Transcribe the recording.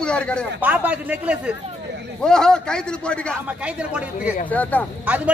பாப்பாக்கு நெக்லஸ். ஓஹோ, கைத்துல போட்டுக்க. ஆமா, கைத்துல போட்டுக்கிறதுக்கு. அது.